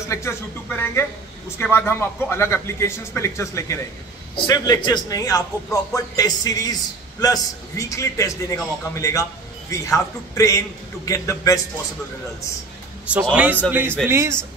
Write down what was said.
Lectures YouTube पे रहेंगे, उसके बाद हम आपको अलग एप्लीकेशंस पे लेक्चर्स लेके रहेंगे। सिर्फ लेक्चर्स नहीं, आपको proper test series plus weekly test देने का मौका मिलेगा। We have to train to get the best possible results. So please, please, please.